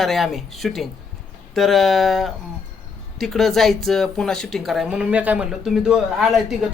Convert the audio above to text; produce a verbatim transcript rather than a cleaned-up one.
आहे आम्ही शूटिंग, तर अं, तिकडं जायचं पुन्हा शूटिंग करायचं. म्हणून मी काय म्हणलं, तुम्ही दो आलाय तिघं.